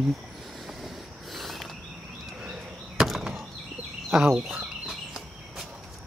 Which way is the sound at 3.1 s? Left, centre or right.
Centre.